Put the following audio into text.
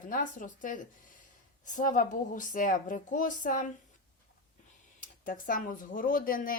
В нас росте, слава Богу, все абрикоса, так само з городини.